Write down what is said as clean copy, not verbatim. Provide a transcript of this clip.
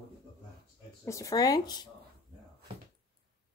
Mr. French?